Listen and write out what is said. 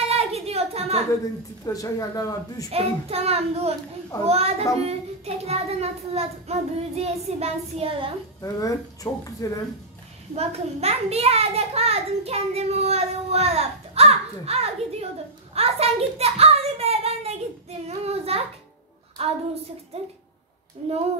Hala gidiyor, tamam. Dikkat edin, titreşen yerler var. Düşmeyin. Evet tamam, dur. Bu arada tekrardan hatırlatma, büyücüyesi ben siyarım. Evet, çok güzelim. Bakın ben bir yerde kaldım, kendimi uvara uvara yaptım. Aa, gidiyordum. Aa, sen gitti. Hadi be, ben de gittim. Ne olacak? Aa, dur, sıktık. Ne oldu?